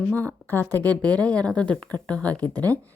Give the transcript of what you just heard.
ನಿಮ್ಮ ಖಾತೆಗೆ ಬೇರೆ ಯಾರಾದರೂ ದುಡ್ಡು ಕಟ್ಟೋ ಹಾಗಿದ್ದರೆ.